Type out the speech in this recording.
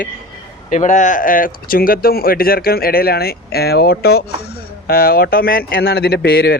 ഇവിടെ ചുങ്കത്തും വെട്ടിച്ചിറക്കും ഇടയിലാണ്. ഓട്ടോമാൻ എന്നാണ് ഇതിന്റെ പേര് വരുന്നത്.